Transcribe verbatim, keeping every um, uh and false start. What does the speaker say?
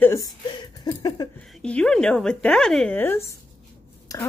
is. You know what that is.